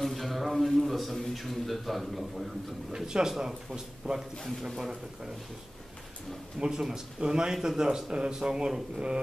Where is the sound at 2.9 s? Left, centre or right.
Centre.